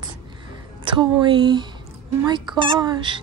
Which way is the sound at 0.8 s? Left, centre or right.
Centre.